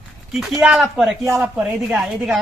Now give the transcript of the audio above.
কি কি আলাপ করে, কি আলাপ করে? এদিকে আয়, এদিকে আয়।